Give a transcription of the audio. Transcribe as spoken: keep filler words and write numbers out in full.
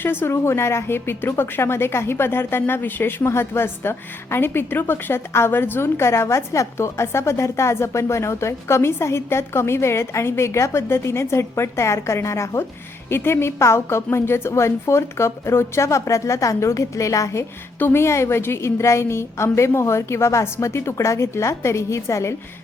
सुरू होणार आहे. पितृपक्षामध्ये काही पदार्थांना विशेष महत्त्व असतं आणि पितृपक्षात आवर्जून करावाच लागतो असा पदार्थ आज आपण बनवतोय. कमी साहित्यात, कमी वेळेत आणि वेगळ्या पद्धतीने झटपट तयार करणार आहोत. इथे मी पाव कप म्हणजेच one fourth cup रोजच्या वापरातला तांदूळ घेतलेला आहे. तुम्ही याऐवजी इंद्रायणी, आंबेमोहर किंवा बासमती तुकडा घेतला तरीही चालेल.